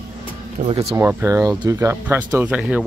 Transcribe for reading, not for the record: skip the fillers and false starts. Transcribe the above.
And look at some more apparel. Dude got Prestos right here,